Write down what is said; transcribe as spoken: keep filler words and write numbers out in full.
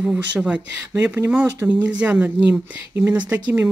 Вышивать. Но я понимала, что мне нельзя над ним именно с такими.